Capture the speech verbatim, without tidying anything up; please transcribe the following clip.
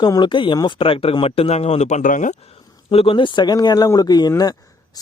முழுக்க எம்எஃப் டிராக்டருக்கு மட்டும்தாங்க வந்து பண்ணுறாங்க. உங்களுக்கு வந்து செகண்ட் ஹேண்டில் உங்களுக்கு என்ன.